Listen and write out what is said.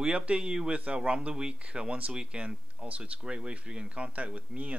We update you with ROM of the Week once a week, and also it's a great way for you to get in contact with me.